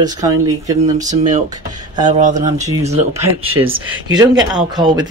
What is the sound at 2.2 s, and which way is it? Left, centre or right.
Speech, right.